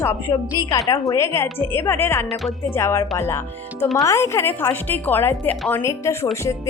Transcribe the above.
সব সবজিই কাটা হয়ে গেছে, এবারে রান্না করতে যাওয়ার পালা। তো মা এখানে ফার্স্টেই কড়াইতে অনেকটা সর্ষের তেল।